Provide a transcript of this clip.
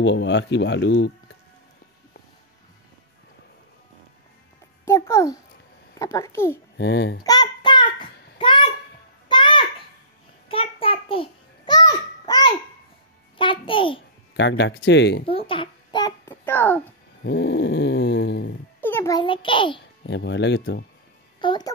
বাবা কি ভালুক। দেখো পাখি। হ্যাঁ। কাক কাক কাক কাক কাক কাতে কাক কাক কাতে। কাক ডাকছে। কাক ডাকছে তো। হুম। এটা ভয় লাগে। হ্যাঁ, ভয় লাগে তো। আমার তো।